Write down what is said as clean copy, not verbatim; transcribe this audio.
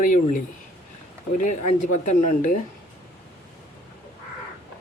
ഉള്ളി ഒരു 5-10 എണ്ണം ഉണ്ട്.